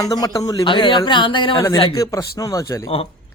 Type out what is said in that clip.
മട്ടൊന്നുമില്ല. അവര് ആ ഭ്രാന്ത് എങ്ങനെ അല്ല, നിനക്ക് പ്രശ്നം എന്താ വെച്ചാല്